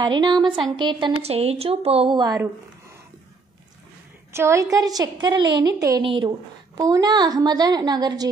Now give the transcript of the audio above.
హరినామ సంకీర్తన చేయుచూ పోవువారు. చోల్కర్ చక్కెర లేని తేనీరు. పూనా అహ్మద్నగర్.